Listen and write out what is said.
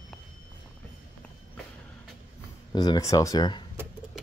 This is an Excelsior.